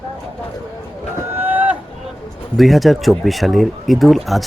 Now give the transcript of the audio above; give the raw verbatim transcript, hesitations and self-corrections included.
দুই হাজার চব্বিশ সালের ঈদুল আজহা।